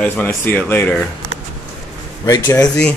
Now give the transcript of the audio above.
Guys, when I see it later. Right, Jazzy?